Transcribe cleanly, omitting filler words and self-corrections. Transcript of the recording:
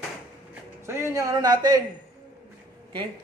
So yun yung ano natin. Okay?